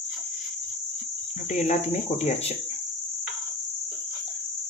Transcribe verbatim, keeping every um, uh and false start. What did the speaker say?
அப்படியே எல்லாத்தையுமே கொட்டியாச்சு.